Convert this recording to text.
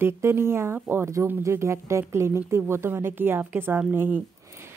देखते नहीं हैं आप। और जो मुझे गैग टैग क्लीनिंग थी वो तो मैंने किया आपके सामने ही।